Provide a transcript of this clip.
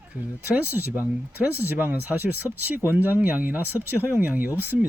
그 트랜스 지방은 사실 섭취 권장량이나 섭취 허용량이 없습니다.